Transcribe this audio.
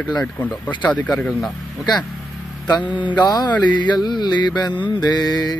ಇಟ್ಕೊಂಡು ಭ್ರಷ್ಟ ಅಧಿಕಾರಿಗಳನ್ನ. ಓಕೆ, ತಂಗಾಳಿಯಲ್ಲಿ ಬೆಂದೆ.